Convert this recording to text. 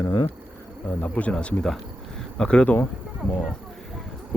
나쁘진 않습니다. 그래도 뭐.